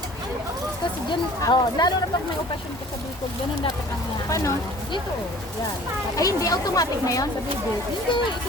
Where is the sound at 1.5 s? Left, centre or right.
Left.